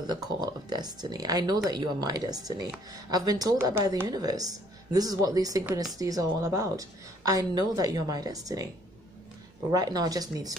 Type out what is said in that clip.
The call of destiny. I know that you are my destiny. I've been told that by the universe. This is what these synchronicities are all about. I know that you're my destiny. But right now I just need